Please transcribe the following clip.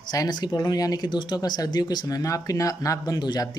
Sinus की problem यानी कि दोस्तों अगर सर्दियों के समय में आपकी नाक बंद हो जाती।